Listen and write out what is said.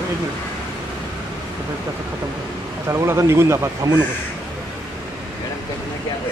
एक मिनिट, खतम कर. त्याला बोल आता निघून जा, थांबू नको.